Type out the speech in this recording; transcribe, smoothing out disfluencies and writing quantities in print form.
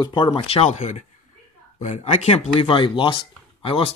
Was part of my childhood. But I can't believe I lost.